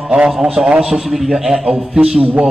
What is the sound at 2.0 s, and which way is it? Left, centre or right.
Speech, right.